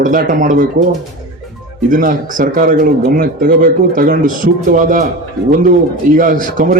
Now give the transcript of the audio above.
ಹೊಡೆದಾಟ ಮಾಡಬೇಕು. ಇದನ್ನ ಸರ್ಕಾರಗಳು ಗಮನಕ್ಕೆ ತಗೋಬೇಕು. ತಗೊಂಡು ಸೂಕ್ತವಾದ ಒಂದು ಈಗ.